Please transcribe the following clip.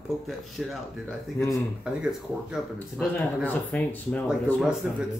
Poke that shit out, dude. I think it's corked up and it's not It doesn't have, it's a coming out. faint smell. but it smells Like the rest of kinda it's.